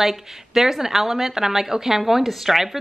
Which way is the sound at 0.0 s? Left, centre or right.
Centre.